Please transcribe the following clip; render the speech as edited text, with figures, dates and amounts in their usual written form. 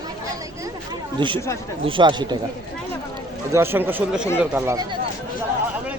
280 টাকা। এই যে অসংখ্য সুন্দর সুন্দর কালার।